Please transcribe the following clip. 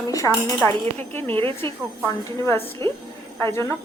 আমি সামনে দাঁড়িয়ে থেকে নেড়েছি খুব কন্টিনিউয়াসলি, তাই জন্য।